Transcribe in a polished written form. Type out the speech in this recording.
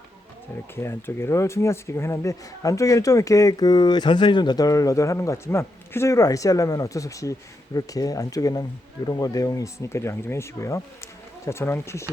자, 이렇게 안쪽에를 충전할 수 있게끔 해놨는데 안쪽에는 좀 이렇게 그 전선이 좀 너덜너덜 하는 것 같지만 퓨저로 RC 하려면 어쩔 수 없이 이렇게 안쪽에는 이런 거 내용이 있으니까 좀 양해 좀 해주시고요. 자, 전원 켜시.